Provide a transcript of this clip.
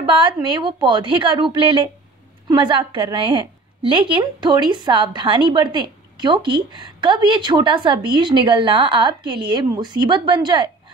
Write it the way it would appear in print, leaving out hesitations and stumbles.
बाद में वो पौधे का रूप ले ले। मजाक कर रहे हैं, लेकिन थोड़ी सावधानी बरतें, क्योंकि कब ये छोटा सा बीज निगलना आपके लिए मुसीबत बन जाए।